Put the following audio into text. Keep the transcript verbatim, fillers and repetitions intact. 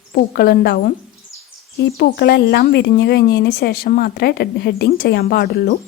പൂക്കളുണ്ടാവും. ഈ പൂക്കളെല്ലാം വിരിഞ്ഞു കഴിഞ്ഞതിന് ശേഷം മാത്രമേ ഡെഡ് ഹെഡിങ് ചെയ്യാൻ പാടുള്ളൂ.